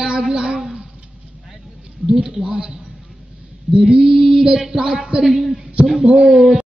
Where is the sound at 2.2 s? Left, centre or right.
Right.